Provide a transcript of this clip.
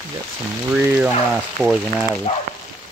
Got some real nice poison ivy.